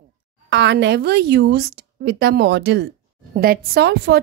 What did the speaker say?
Are never used with a modal. That's all for